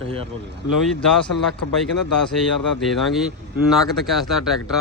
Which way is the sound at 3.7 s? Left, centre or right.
Centre.